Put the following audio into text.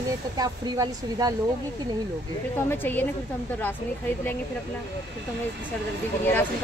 तो क्या फ्री वाली सुविधा लोगे कि नहीं लोगे? फिर तो हमें चाहिए ना, फिर तो हम तो राशन ही खरीद लेंगे फिर अपना, फिर तो हमें सरदर्दी के लिए राशन।